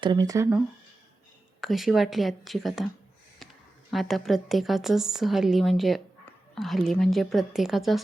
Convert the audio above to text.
तर मित्रांनो, कशी वाटली आजची कथा? आता प्रत्येकाचंच हल्ली म्हणजे प्रत्येकाचं.